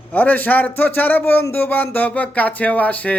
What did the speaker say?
আরে স্বার্থ ছাড়া বন্ধু বান্ধব কাছেও আসে।